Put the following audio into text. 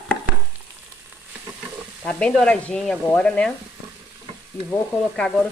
Tá bem douradinho agora, né? E vou colocar agora o